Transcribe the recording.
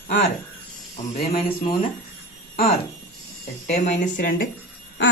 6, 9 - 3 6, 8 - 2.